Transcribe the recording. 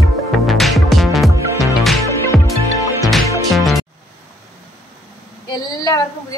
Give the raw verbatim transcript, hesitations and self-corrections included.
എല്ലാവർക്കും പുതിയ